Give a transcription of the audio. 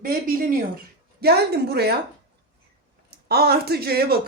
B biliniyor. Geldim buraya. A artı C'ye bakıyorum.